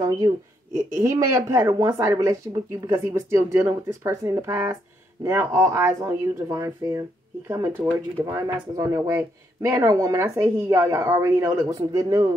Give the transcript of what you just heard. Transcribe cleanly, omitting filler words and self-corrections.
On you. He may have had a one-sided relationship with you because he was still dealing with this person in the past. Now all eyes on you, Divine Femme. He coming towards you. Divine Masculine's on their way. Man or woman, I say he, y'all. Y'all already know. Look, with some good news.